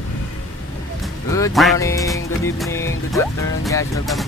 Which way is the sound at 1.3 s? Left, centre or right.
Centre.